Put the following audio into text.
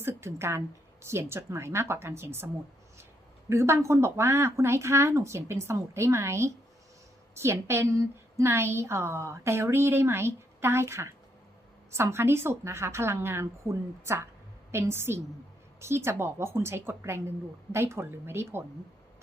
สึกถึงการเขียนจดหมายมากกว่าการเขียนสมุด หรือบางคนบอกว่าคุณไอซ์คะหนูเขียนเป็นสมุดได้ไหม เขียนเป็นในไดอารี่ได้ไหม ได้ค่ะ สำคัญที่สุดนะคะ พลังงานคุณจะเป็นสิ่งที่จะบอกว่าคุณใช้กฎแรงดึงดูดได้ผลหรือไม่ได้ผล